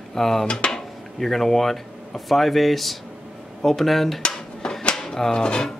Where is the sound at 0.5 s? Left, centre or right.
Left.